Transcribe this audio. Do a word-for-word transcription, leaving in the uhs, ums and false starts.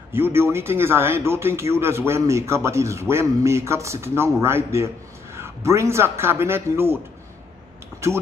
You, the only thing is, I don't think you does wear makeup, but it is wear makeup sitting down right there. Brings a cabinet note to